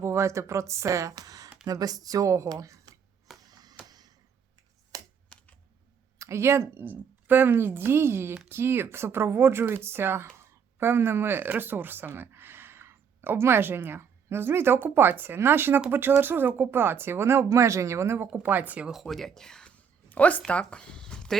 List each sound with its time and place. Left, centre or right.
0.0 s a woman's voice: right
3.4 s a sound: right
4.9 s typing: right
5.3 s typing: left
6.1 s speech: right
6.7 s speech: right
18.3 s speech: right
18.9 s speech: centre
20.1 s speech: left